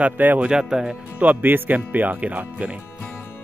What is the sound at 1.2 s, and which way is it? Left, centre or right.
Speech, right.